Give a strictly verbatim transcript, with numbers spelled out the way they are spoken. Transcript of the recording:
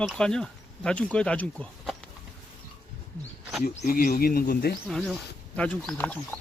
거 아니야. 나중 거야, 나중 거. 요- 여기 여기 있는 건데? 아니요. 나중 거야, 나중 거.